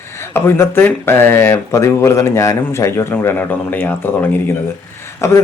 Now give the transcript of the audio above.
അപ്പോൾ ഇന്നത്തെ പതിവ് പോലെ തന്നെ ഞാനും ഷൈജോട്ടനും കൂടെയാണ് കേട്ടോ നമ്മുടെ യാത്ര തുടങ്ങിയിരിക്കുന്നത്. അപ്പോൾ.